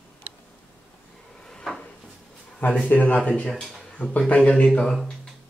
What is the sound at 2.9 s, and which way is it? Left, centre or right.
Speech, left.